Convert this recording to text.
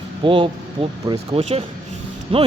По оприскувачах. Ну.